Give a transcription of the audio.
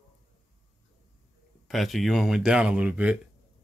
Patrick Ewing went down a little bit.